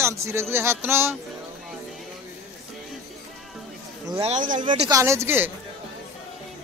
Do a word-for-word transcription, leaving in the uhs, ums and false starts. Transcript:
అంత సీరియస్గా చేస్తున్నావు నువ్వే కదా సెలబ్రిటీ కాలేజీకి.